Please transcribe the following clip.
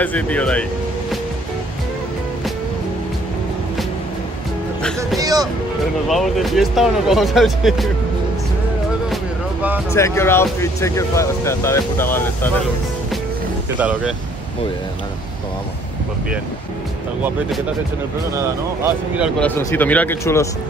Ese tío de ahí. Ese tío. ¿Pero nos vamos de fiesta o nos vamos al gym? Sí, voy con mi ropa, Check your outfit, check your. Hostia, está de puta madre, está deluxe. ¿Qué tal o qué? Muy bien, nada, ¿cómo vamos? Pues bien. Estás guapete, ¿qué te has hecho en el pelo? Nada, ¿no? Ah, sí, mira el corazoncito, mira qué chulos.